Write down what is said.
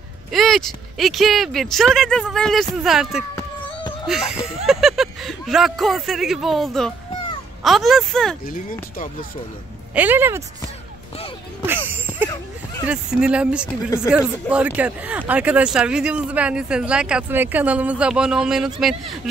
3, 2, 1. Çılgınca zıplayabilirsiniz artık. Rock konseri gibi oldu. Ablası. Elini tut ablası onu. El ele mi tut? Biraz sinirlenmiş gibi Rüzgar zıplarken. Arkadaşlar videomuzu beğendiyseniz like atmayı, kanalımıza abone olmayı unutmayın.